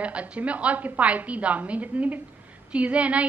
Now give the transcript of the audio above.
अच्छे में और किफ़ायती दाम में। जितनी भी चीज़ें हैं ना।